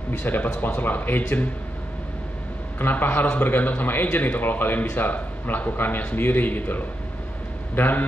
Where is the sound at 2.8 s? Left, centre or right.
Left.